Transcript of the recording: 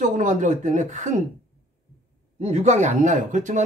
만들었기 때문에 큰 유광이 안 나요. 그렇지만.